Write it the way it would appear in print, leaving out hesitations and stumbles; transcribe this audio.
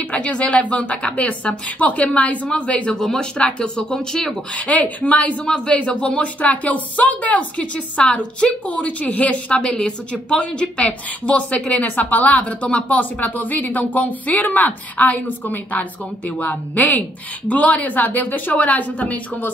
Para dizer: levanta a cabeça, porque mais uma vez eu vou mostrar que eu sou contigo. Ei, mais uma vez eu vou mostrar que eu sou Deus que te saro, te curo e te restabeleço, te ponho de pé. Você crê nessa palavra? Toma posse para a tua vida? Então confirma aí nos comentários com o teu amém. Glórias a Deus. Deixa eu orar juntamente com você.